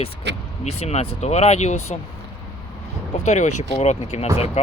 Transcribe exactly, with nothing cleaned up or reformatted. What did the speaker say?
Диски вісімнадцятого радіусу, повторювачі поворотників на дзеркалах.